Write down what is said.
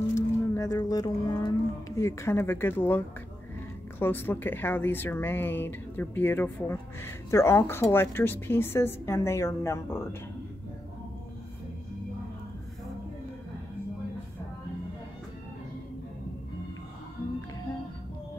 Another little one. Give you kind of a good look, close look at how these are made. They're beautiful. They're all collector's pieces and they are numbered. Okay.